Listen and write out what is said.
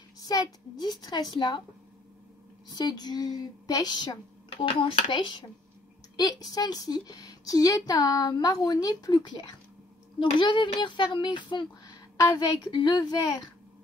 Cette distress là, c'est du pêche, orange pêche. Et celle-ci qui est un marronné plus clair. Donc je vais venir faire mes fonds avec le vert.